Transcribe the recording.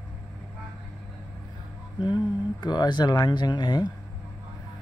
គួរឲ្យស្រឡាញ់ចឹងអី។